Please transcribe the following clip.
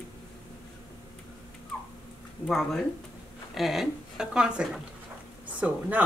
Vowel and a consonant. So now